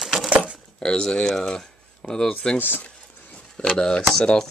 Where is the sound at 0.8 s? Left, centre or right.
Centre.